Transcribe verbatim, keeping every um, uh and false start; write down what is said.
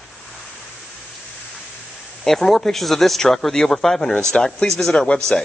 And for more pictures of this truck or the over five hundred in stock, please visit our website.